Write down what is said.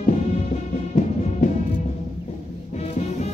(no speech)